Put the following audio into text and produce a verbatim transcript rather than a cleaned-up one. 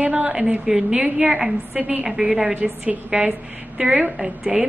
Channel, and if you're new here, I'm Sydney. I figured I would just take you guys through a day.